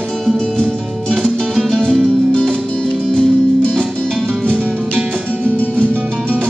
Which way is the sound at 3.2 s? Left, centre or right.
Left.